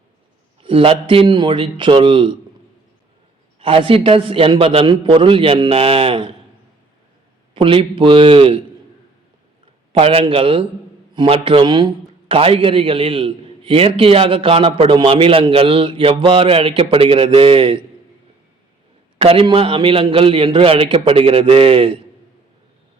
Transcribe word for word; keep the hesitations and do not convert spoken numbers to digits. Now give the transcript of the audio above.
Latin மொழிச் சொல். அசிட்டஸ் என்பதன் பொருள் என்ன? புளிப்பு. பழங்கள் மற்றும் காய்கறிகளில் இயற்கையாக காணப்படும் அமிலங்கள் எவ்வாறு அழைக்கப்படுகிறது? கரிம அமிலங்கள் என்று அழைக்கப்படுகிறது.